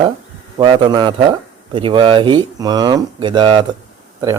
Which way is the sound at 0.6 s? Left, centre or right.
Centre.